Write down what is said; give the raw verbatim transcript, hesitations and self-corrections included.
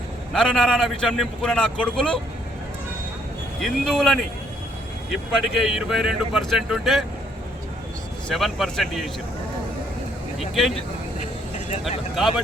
నరనరాన విషం నింపుకున్న నా కొడుకులు హిందువులని ఇప్పటికే ఇరవై రెండు పర్సెంట్ ఉంటే సెవెన్ పర్సెంట్ చేసారు. ఇంకేం చే- అట్లా కాబట్టి.